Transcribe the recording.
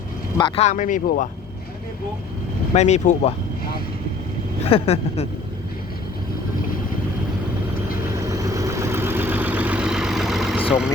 บะข้างไม่มีผุบ่ ไม่มีผุ ไม่มีผุบ่ ครับ ทรง